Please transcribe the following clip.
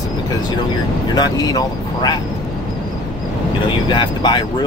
Because, you know, you're not eating all the crap. You know, you have to buy real